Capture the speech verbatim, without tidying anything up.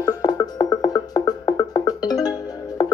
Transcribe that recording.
(no speech)